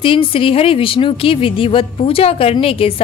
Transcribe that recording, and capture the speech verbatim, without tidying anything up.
दिन श्री हरि विष्णु की विधिवत पूजा करने के।